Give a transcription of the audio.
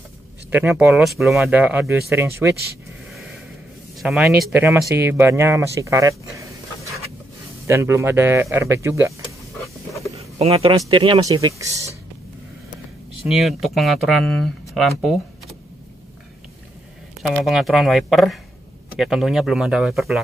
Setirnya polos, belum ada audio steering switch. Sama ini setirnya masih banyak, masih karet. Dan belum ada airbag juga. Pengaturan setirnya masih fix. Sini untuk pengaturan lampu sama pengaturan wiper. Ya tentunya belum ada wiper belakang.